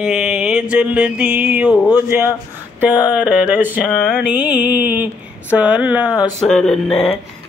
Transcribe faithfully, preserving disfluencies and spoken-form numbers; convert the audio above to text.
जल्दी हो जा त्यार रशाणी, सालासर ने।